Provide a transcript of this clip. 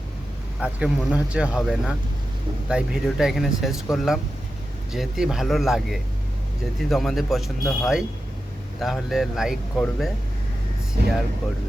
আজকে মনে হচ্ছে হবে না, তাই ভিডিওটা এখানে শেষ করলাম। যদি ভালো লাগে, যদি তোমাদের পছন্দ হয় তাহলে লাইক করবে, শেয়ার করবে।